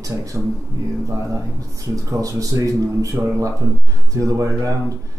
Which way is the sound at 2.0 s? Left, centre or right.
Right.